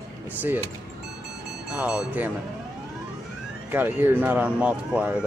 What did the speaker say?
Let's see it. Oh, damn it. Got it here, not on multiplier,